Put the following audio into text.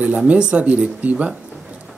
La mesa directiva.